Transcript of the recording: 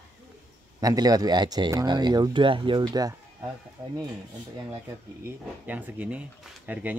Nanti lewat WA aja ya. Ya udah, ya udah. Ini untuk yang Lacrebii yang segini harganya.